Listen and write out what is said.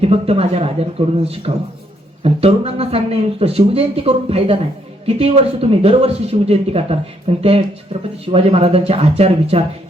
हे फक्त माझ्या राजांकडून शिकावं. आणि तरुणांना सांगणे नुसतं शिवजयंती करून फायदा नाही. कितीही वर्ष तुम्ही दरवर्षी शिवजयंती करता, पण त्या छत्रपती शिवाजी महाराजांचे आचार विचार.